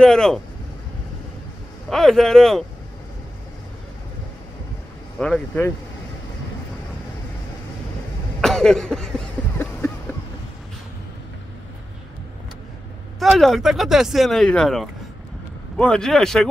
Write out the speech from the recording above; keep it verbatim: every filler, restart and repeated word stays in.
Jairão. Ai, Jairão. Olha que tem. Então, Jairão, o que tá acontecendo aí, Jairão? Bom dia, chegou.